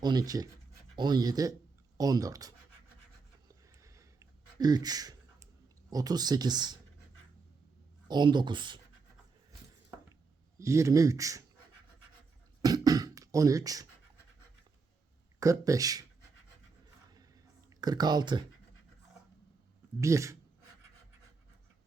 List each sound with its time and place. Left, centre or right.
0.0 s speech: centre
3.5 s a sound: centre
5.9 s speech: centre
8.0 s speech: centre
10.6 s speech: centre
12.6 s speech: centre
15.4 s speech: centre
17.7 s speech: centre
20.0 s speech: centre